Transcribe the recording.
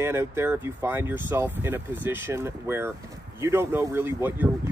Man out there, if you find yourself in a position where you don't know really what you